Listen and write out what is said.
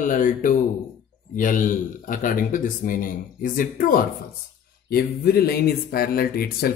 To L according to this meaning. Is it true or false? Every line is parallel to itself.